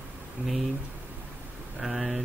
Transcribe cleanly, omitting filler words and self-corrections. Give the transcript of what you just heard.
name, and